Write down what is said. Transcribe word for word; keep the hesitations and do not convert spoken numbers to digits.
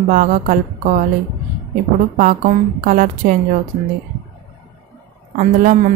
బాగా కలుపుకోవాలి. ఇప్పుడు పాకం కలర్ చేంజ్ అవుతుంది. అందులో.